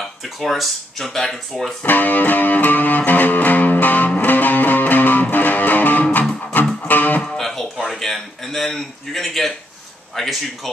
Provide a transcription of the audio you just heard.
The chorus, jump back and forth. That whole part again. And then you're going to get, I guess you can call